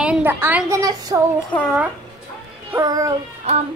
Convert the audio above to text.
And I'm gonna show her.